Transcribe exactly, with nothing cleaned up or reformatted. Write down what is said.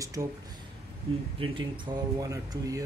Stopped printing for one or two years.